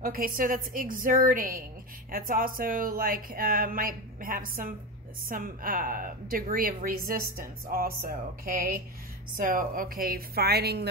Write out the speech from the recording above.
Okay, so that's exerting. That's also like might have some degree of resistance also, okay? So, okay, fighting.